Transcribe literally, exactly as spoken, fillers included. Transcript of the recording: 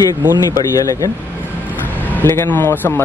एक बूंद नहीं पड़ी है, लेकिन लेकिन मौसम।